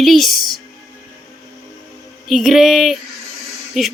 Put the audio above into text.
Bilis. Tigre. Fish.